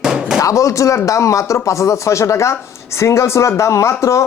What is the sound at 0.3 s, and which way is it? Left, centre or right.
Speech, left.